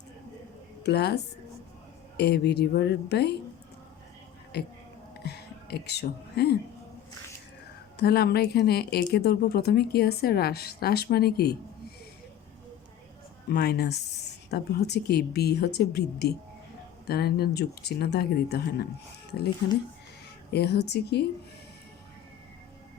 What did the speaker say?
Plus AB divided by 100। হ্যাঁ, তাহলে আমরা এখানে একে ধরবো। প্রথমে কি আছে? হ্রাস। হ্রাস মানে কি? মাইনাস। তারপর হচ্ছে কি? বি হচ্ছে বৃদ্ধি, তাহলে এখানে যোগ চিহ্ন আগে দিতে হয় না। তাহলে এখানে এ হচ্ছে কি?